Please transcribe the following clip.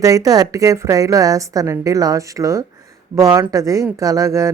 ఇదైతే అరటికాయ ఫ్రైలో వేస్తానండి లాస్ట్లో, బాగుంటుంది. ఇంకా అలాగా.